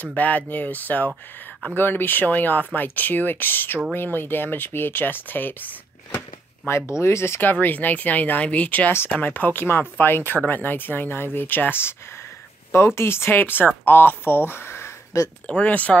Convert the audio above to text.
Some bad news, so I'm going to be showing off my two extremely damaged VHS tapes. My Blues Discoveries 1999 VHS and my Pokemon Fighting Tournament 1999 VHS. Both these tapes are awful, but we're going to start